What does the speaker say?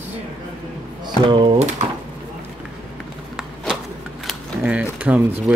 So it comes